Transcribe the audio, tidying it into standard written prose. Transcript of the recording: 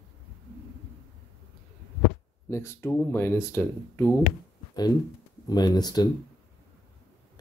Next 2 minus 10, 2 and minus 10.